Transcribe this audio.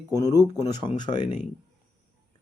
কোনরূপ কোনো সংশয় নেই।